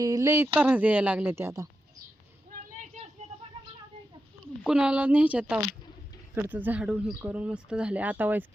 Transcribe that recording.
लई त्रास द्यायला लागले ते आता. कुणाला न्यायच्या ताव. इकडचं झाडून हे करून मस्त झाले आता. वाईस.